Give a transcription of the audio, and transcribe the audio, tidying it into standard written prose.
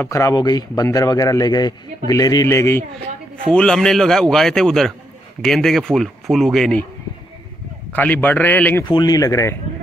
खराब हो गई, बंदर वगैरह ले गए, गिलहरी ले गई। फूल हमने उगाए थे उधर, गेंदे के फूल, फूल उगे नहीं, खाली बढ़ रहे हैं लेकिन फूल नहीं लग रहे हैं।